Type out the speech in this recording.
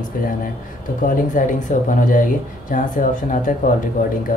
पे जाना है। तो कॉलिंग सेटिंग से ओपन हो जाएगी, जहाँ से ऑप्शन आता है कॉल रिकॉर्डिंग का।